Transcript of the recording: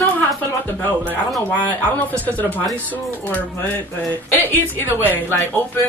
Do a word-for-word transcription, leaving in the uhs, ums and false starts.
Know how I feel about the belt. Like, I don't know why. I don't know if it's because of the bodysuit or what, but it eats either way. Like, open.